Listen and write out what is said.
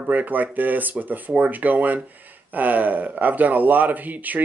Brick like this with the forge going. I've done a lot of heat treatment.